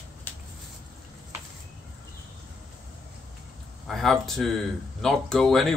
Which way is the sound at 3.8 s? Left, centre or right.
Centre.